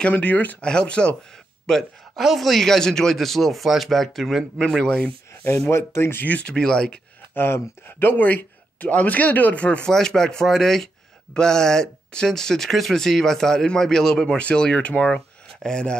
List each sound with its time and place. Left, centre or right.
0.1 s speech: left
0.7 s speech: centre
2.1 s speech: centre
5.7 s speech: left
6.4 s speech: centre
7.3 s speech: left
8.1 s speech: left
9.8 s speech: centre
14.4 s speech: left